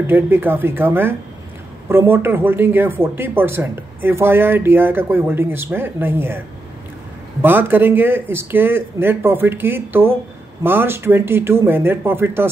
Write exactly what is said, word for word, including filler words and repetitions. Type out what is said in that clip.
Date भी काफ़ी कम है। प्रोमोटर होल्डिंग है forty percent, F I I D I का कोई होल्डिंग इसमें नहीं है। बात करेंगे इसके नेट प्रॉफिट की, तो मार्च बाईस में नेट प्रॉफिट था।